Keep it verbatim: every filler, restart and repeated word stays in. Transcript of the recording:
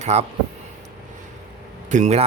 ครับ ถึงเวลา